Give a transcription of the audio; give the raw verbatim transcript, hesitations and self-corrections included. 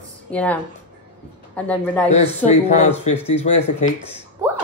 You know. And then Renee There's three pounds fifty's worth of cakes. What?